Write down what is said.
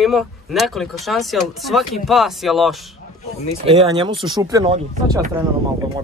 Imao nekoliko šansi, ali svaki pas je loš. E, a njemu su šuplje noge. Sad ću ja s trenerom malo da.